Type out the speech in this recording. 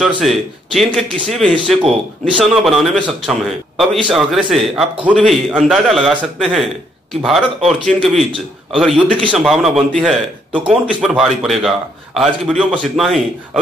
से चीन के किसी भी हिस्से को निशाना बनाने में सक्षम है। अब इस आंकड़े से आप खुद भी अंदाजा लगा सकते हैं कि भारत और चीन के बीच अगर युद्ध की संभावना बनती है तो कौन किस पर भारी पड़ेगा। आज की वीडियो में बस इतना ही।